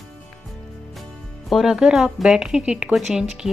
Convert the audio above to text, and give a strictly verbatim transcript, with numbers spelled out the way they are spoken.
और अगर आप बैटरी किट को चेंज किए।